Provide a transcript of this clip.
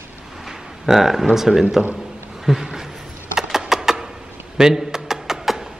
Ah, no se aventó. Ven.